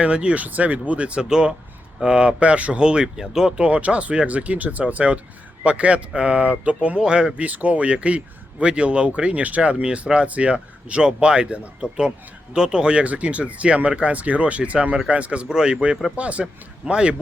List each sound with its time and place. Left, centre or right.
0.0 s speech: right
3.6 s speech: right
7.0 s speech: centre
7.4 s speech: right